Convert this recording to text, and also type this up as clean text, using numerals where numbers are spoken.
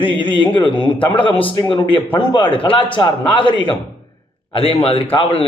இது எங்க தமிழக முஸ்லிம்களுடைய பண்பாடு, கலாச்சாரம், நாகரிகம். அதே மாதிரி காவல்.